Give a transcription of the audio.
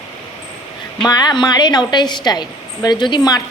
মারে না, ওটাই স্টাইল। এবারে যদি মার।